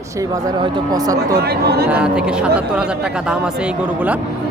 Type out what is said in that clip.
সেই বাজারে হয়তো 75 থেকে 77 হাজার টাকা দাম আছে এই গরুগুলা।